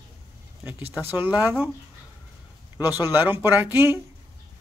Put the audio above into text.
Aquí está soldado. Lo soldaron por aquí.